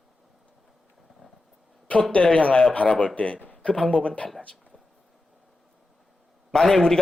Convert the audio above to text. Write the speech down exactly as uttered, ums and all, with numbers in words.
푯대를 향하여 바라볼 때 그 방법은 달라집니다. 만일 우리가